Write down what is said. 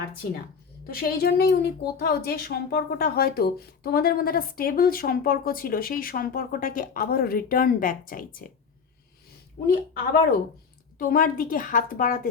পারছি না। তো সেই জন্যই উনি কোথাও যে সম্পর্কটা হয়তো তোমাদের মধ্যে একটা স্টেবল সম্পর্ক ছিল, সেই সম্পর্কটাকে আবারও রিটার্ন ব্যাক চাইছে। উনি আবারও তোমার দিকে হাত বাড়াতে।